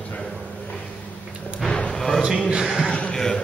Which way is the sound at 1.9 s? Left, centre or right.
Centre.